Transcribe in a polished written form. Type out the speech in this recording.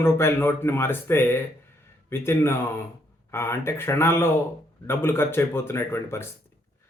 రూపాయల నోటుని మారిస్తే వితిన్ అంటే క్షణాల్లో డబ్బులు ఖర్చు అయిపోతున్నటువంటి పరిస్థితి.